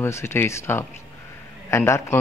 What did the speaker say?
University stops, and that.